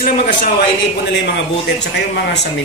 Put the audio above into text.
Sila mag-asawa, iniipon nila yung mga bote at saka yung mga.